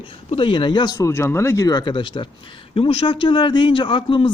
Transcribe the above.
Bu da yine yaz solucanlarına giriyor arkadaşlar. Yumuşakçalar deyince aklımıza